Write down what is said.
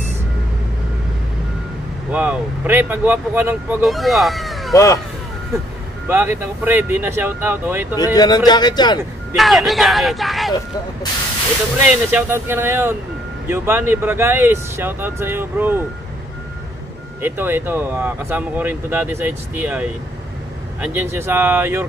Wow. Pre, pagwapo ka ng pagwapo ah. Ba? Bakit ako pre, di na shoutout? O ito ngayon, pre. Bigyan ng jacket yan. Bigyan ng jacket. Ito pre, na shoutout ka na ngayon. Giovanni Bragais, shoutout sa iyo bro. Ito, kasama ko rin to dati sa HTI. Andyan siya sa York.